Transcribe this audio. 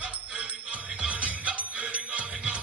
(no speech)